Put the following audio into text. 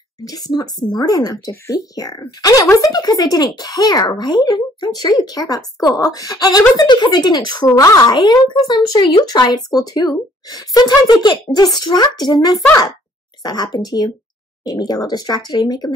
I'm just not smart enough to be here. And it wasn't because I didn't care, right? I'm sure you care about school. And it wasn't because I didn't try, because I'm sure you try at school too. Sometimes I get distracted and mess up. Does that happen to you? Maybe get a little distracted or you make a